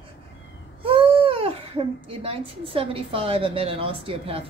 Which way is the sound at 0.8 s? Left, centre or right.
Right.